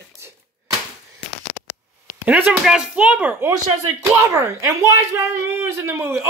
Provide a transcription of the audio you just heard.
And that's over, guys, Flubber, or should I say Glubber, and why is Robin Williams in the movie?